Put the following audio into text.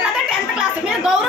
10th class మీరు గౌరవ.